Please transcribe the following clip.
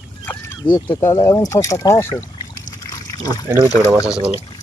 দুই একটা কালা এমন ফসা খাওয়া আছে। এটার ভিতরে মাছ আছে বলো।